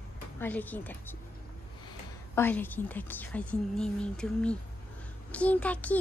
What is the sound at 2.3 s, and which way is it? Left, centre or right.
A child's voice, centre.